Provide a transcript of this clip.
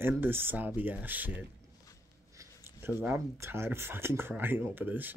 End this sobby ass shit. 'Cause I'm tired of fucking crying over this shit.